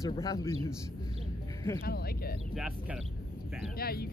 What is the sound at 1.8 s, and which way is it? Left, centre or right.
Speech, left.